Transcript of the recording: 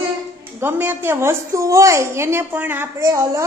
ગમે તે વસ્તુ હોય એને પણ આપણે અલગ.